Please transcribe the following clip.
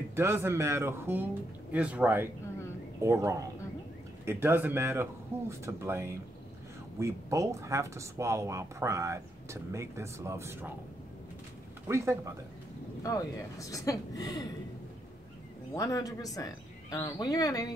It doesn't matter who is right or wrong. It doesn't matter who's to blame. We both have to swallow our pride to make this love strong. What do you think about that? Oh, yeah. 100%. When you're in any